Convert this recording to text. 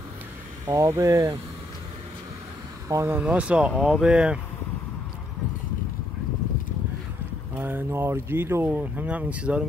آب آناناس و آب نارگیل و نمی‌دونم این چیزا رو.